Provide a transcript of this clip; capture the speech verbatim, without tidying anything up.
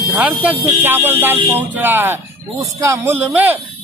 घर तक जो चावल दाल पहुंच रहा है उसका मूल्य में।